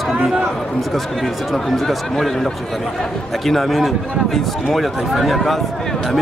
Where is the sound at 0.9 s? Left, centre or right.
Centre.